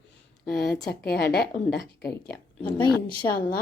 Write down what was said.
ചക്കയട ഉണ്ടാക്കി കഴിക്കാം. അപ്പം ഇൻഷാ അല്ലാ.